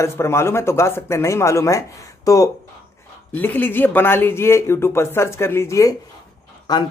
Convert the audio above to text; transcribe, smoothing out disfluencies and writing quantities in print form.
तर्ज पर मालूम है तो गा सकते हैं, नहीं मालूम है तो लिख लीजिए, बना लीजिए, यूट्यूब पर सर्च कर लीजिए।